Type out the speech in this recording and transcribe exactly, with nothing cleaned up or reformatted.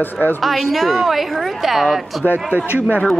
As, as we I know, I heard that. Uh, that, that you met her.